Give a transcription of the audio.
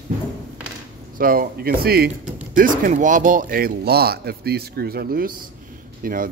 So you can see this can wobble a lot if these screws are loose. You know,